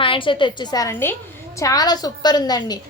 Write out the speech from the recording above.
Hands అయితే వచ్చేసారండి. చాలా super ఉందండి.